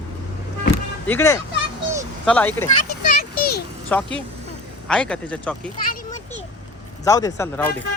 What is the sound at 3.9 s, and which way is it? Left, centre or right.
Speech, centre.